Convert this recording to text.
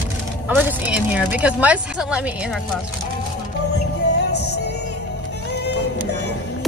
I'm gonna just eat in here because Mice hasn't let me eat in her classroom.